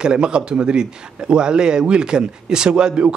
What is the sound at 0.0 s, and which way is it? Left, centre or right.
A man's voice, right.